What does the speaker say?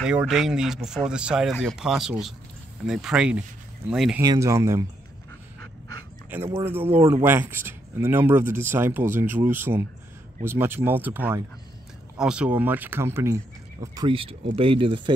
They ordained these before the sight of the apostles, and they prayed and laid hands on them. And the word of the Lord waxed, and the number of the disciples in Jerusalem was much multiplied. Also a much company of priests obeyed to the faith.